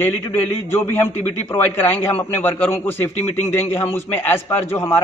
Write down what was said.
Daily to daily जो भी हम टीबीटी प्रोवाइड कराएंगे, हम अपने वर्करों को सेफ्टी मीटिंग देंगे, हम उसमें एज पर जो हमारा।